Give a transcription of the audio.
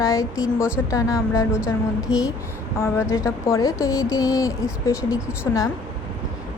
প্রায় 3 বছর টানা আমরা রোজার মধ্যেই আমার বার্থডেটা পড়ে। তো এই দিনে স্পেশালি কিছু না।